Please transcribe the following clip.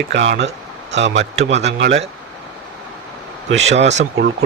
ാണ് മറ്റു മതങ്ങളെ വിശ്വാസം.